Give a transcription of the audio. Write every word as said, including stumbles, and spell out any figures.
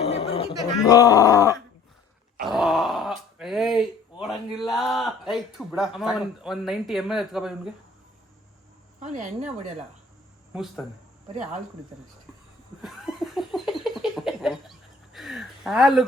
ಏಯ್, ಓಡಂಗಿಲ್ಲ. ಏಯ್, ಥು, ಬಿಡ. ಅಮ್ಮ, ಒಂದ್ ಒಂದ್ ninety M L ಎತ್ಕೊಬ ಇವನ್ಗೆ. ಅವನು ಎಣ್ಣೆ ಹೊಡೆಯಲ್ಲ. ಮುಸ್ತಾನೆ. ಬರೀ ಹಾಲು ಕುಡಿತಾನೆ ಅಷ್ಟೇ. ಹಾಲು.